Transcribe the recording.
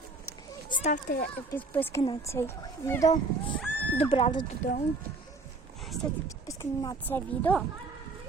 Ставте підписки на це відео. Добрали додому. Ставте підписки на це відео.